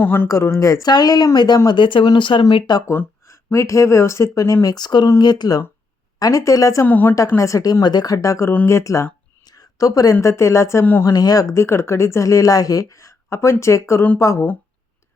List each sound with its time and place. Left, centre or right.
0.0 s a woman's voice: left
0.6 s speech: left
0.9 s speech: left
1.6 s speech: left
3.2 s speech: left
4.6 s speech: left
6.1 s speech: left
6.8 s a woman's voice: left
7.3 s speech: left
9.4 s a woman's voice: left
11.0 s speech: left
11.5 s speech: left